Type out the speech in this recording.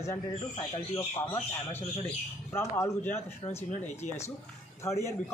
Representative Faculty of Commerce, MS University, from All Gujarat Students Union AGSU, third year BCom.